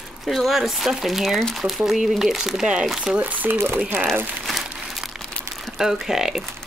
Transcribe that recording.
There's a lot of stuff in here before we even get to the bag, so let's see what we have. Okay.